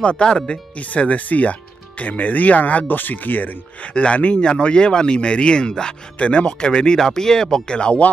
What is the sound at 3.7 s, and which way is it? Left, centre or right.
Speech, left.